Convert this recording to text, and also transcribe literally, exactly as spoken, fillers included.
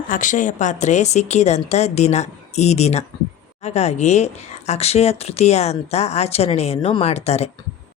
ಅಕ್ಷಯ ಪಾತ್ರೆ ಸಿಕ್ಕಿದಂಥ ದಿನ ಈ ದಿನ. ಹಾಗಾಗಿ ಅಕ್ಷಯ ತೃತೀಯ ಅಂತ ಆಚರಣೆಯನ್ನು ಮಾಡ್ತಾರೆ.